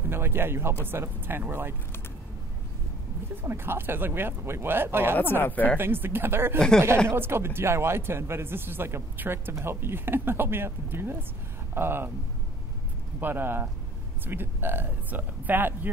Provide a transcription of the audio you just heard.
And they're like, yeah, you help us set up the tent. We're like, we just want a contest. Like, we have to, wait, what? Like, I don't know how Oh, that's not fair. to put things together. Like, I know it's called the DIY tent, but is this just like a trick to help you help me have to do this? So we did. So that year.